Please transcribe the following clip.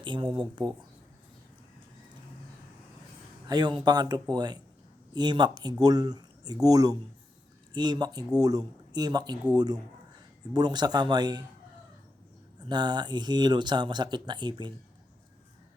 Imumog po. Ay yung pangatlo po ay imak igulom, imak igulom, imak igulom. Ibulong sa kamay na ihilot sa masakit na ipin.